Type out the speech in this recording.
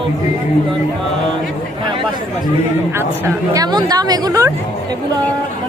আচ্ছা, কেমন দাম এগুলোর? এগুলো।